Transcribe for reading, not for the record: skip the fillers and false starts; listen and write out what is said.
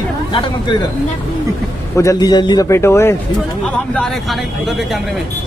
नाटक मत कर इधर। वो जल्दी जल्दी लपेटो हुए। अब हम जा रहे हैं खाने उधर के कैमरे में।